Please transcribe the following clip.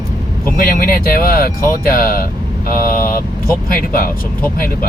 ผมก็ยังไม่แน่ใจว่าเขาจะ ทบให้หรือเปล่า สมทบให้หรือเปล่า